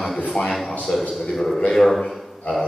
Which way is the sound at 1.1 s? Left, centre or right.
Centre.